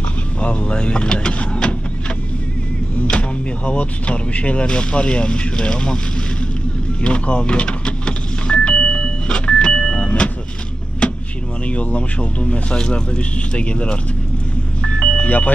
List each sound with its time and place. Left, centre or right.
0.4 s vehicle: left
3.1 s speech: left
7.0 s vehicle: left
11.6 s speech: left
14.8 s vehicle: left
15.2 s speech: left